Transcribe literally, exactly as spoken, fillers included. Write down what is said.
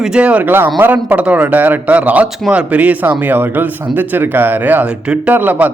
விஜய் அவர்களை அமரன் படத்தோட டைரக்டர் ராஜ்குமார் பெரியசாமி அவர்கள் சந்திச்சிருக்காரு. அது ட்விட்டரில்.